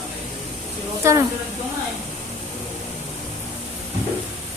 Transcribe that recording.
Ito na. Sinusunod ko nga eh.